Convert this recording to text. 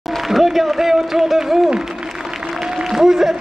Regardez autour de vous. Vous êtes